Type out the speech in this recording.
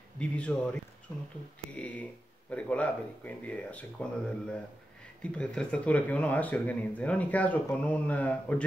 Divisori sono tutti regolabili, quindi a seconda del tipo di attrezzatura che uno ha si organizza. In ogni caso con un